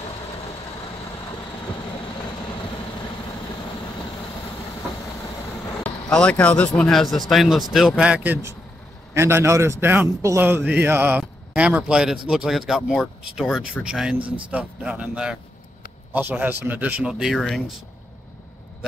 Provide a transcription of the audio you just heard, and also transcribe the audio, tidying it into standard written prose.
I like how this one has the stainless steel package, and I noticed down below the hammer plate, it looks like it's got more storage for chains and stuff down in there. Also has some additional D-rings.